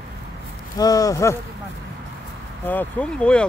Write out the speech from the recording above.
아하. 아, 그건 뭐야?